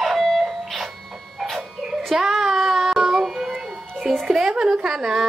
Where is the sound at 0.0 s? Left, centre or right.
Centre.